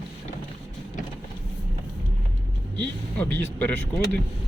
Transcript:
І об'їзд перешкоди.